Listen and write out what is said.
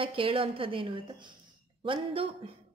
ಕೇಳುವಂಥದ್ದೇನು ಅಂತ ಒಂದು.